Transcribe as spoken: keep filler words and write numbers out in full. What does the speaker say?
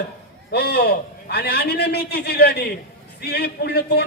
हो, आणि आणि ना मेथीची गाडी शिळी पुढे तोंड.